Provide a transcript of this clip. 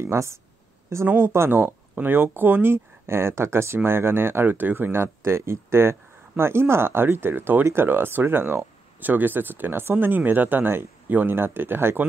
います。で、そのオーパのこの横に、高島屋がね、あるというふうになっていて、まあ、今歩いてる通りからはそれらの商業施設っていうのはそんなに目立たないようになっていて、はい、この